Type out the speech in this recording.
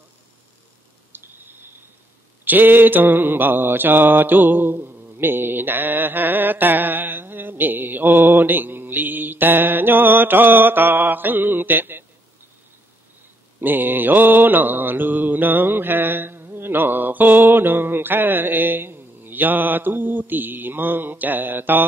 Tsev txoog npom xyov cub mej na has tas, mej ua neej li tag nyob rau tom qeeb tes, mej yuav noj lug noog has, noj qhuav noog qab es, yog tub tim moog cas tau.